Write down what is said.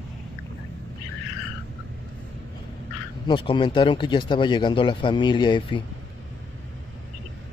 Nos comentaron que ya estaba llegando la familia, Efi.